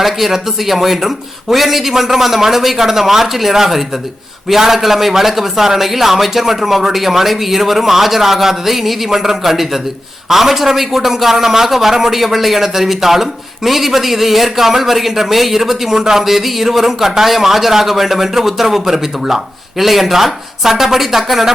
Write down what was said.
வழக்கை ரத்து செய்ய முயன்றும் உயர்நீதிமன்றம் அந்த மனுவை கடந்த மார்ச்சில் நிராகரித்தது. வியாழக்கிழமை வழக்கு விசாரணையில் அமைச்சர் மற்றும் அவருடைய மனைவி இருவரும் ஆஜராகாததை நீதிமன்றம் கண்டித்தது. அமைச்சரவை கூட்டம் காரணமாக வர முடியவில்லை என தெரிவித்தாலும் நீதிபதி இதை ஏற்காமல் வருகின்ற மே 23ஆம் தேதி இருவரும் கட்டாயம் ஆஜராக வேண்டும் என்று உத்தரவு பிறப்பித்துள்ளார். இல்லையென்றால் சட்டப்படி தக்க